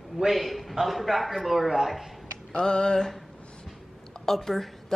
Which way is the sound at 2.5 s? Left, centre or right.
Left.